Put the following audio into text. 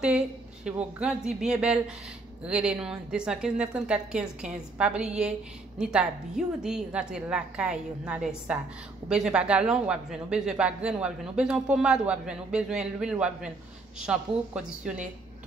Cheve w grandi byen bèl, rele nou 215 934 15 15. Pa bliye, Nita Beauty rantre lakay ou nan lè sa. Ou bezwen pa galon, w ap jwenn. Ou bezwen pa grenn, w ap jwenn. Ou bezwen pomad, w ap jwenn. Ou bezwen lwil, w ap jwenn. Shampoo, kondisyonè.